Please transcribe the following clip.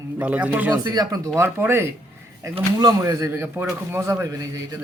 কাপড় ভালো জিনিস। বলছে কি আপনার ধোয়ার পরে একদম মুলাম হয়ে যাবে, পরে খুব মজা পাইবেন। এই যে এটা।